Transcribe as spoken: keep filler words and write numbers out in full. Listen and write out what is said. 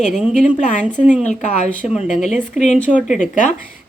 ഏതെങ്കിലും പ്ലാന്റ്സ് നിങ്ങൾക്ക് ആവശ്യമുണ്ടെങ്കിൽ സ്ക്രീൻഷോട്ട് എടുക്കുക.